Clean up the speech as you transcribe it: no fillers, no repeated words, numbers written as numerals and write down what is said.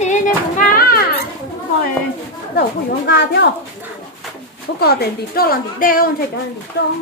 Đâu có dùng ca theo. Có có tiền thì cho làm thì đeo, chạy cho thì cho.